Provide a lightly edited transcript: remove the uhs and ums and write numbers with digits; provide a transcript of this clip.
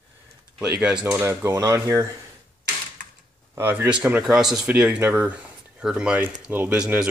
Let you guys know what I have going on here. If you're just coming across this video, you've never heard of my little business.